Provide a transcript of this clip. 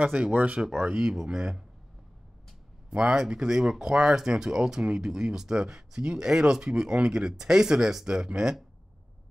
They worship are evil, man. Why? Because it requires them to ultimately do evil stuff. So you ADOS people only get a taste of that stuff, man.